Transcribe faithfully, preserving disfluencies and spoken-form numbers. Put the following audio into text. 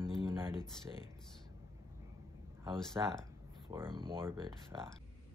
In the United States. How's that for a morbid fact?